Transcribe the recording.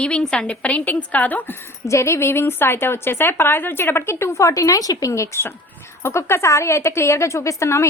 వీవింగ్స్ అండి, ప్రింటింగ్స్ కాదు, జెరీ వీవింగ్స్ అయితే వచ్చేసాయి. ప్రైస్ వచ్చేటప్పటికి 249, షిప్పింగ్ ఎక్స్ట్రా. ఒక్కొక్క సారీ అయితే క్లియర్గా చూపిస్తున్నాము.